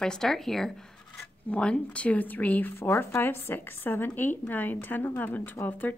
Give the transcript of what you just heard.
I start here, 1, 2, 3, 4, 5, 6, 7, 8, 9, 10, 11, 12, 13,